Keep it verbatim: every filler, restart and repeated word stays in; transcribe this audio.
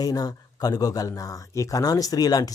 అయినా కనుగోగలనా? ఈ కనాను స్త్రీ లాంటి.